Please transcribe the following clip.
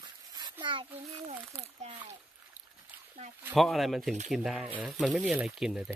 หมากินให้หนูสุกได้ หมากิน เพราะอะไรมันถึงกินได้นะมันไม่มีอะไรกินเลยแต่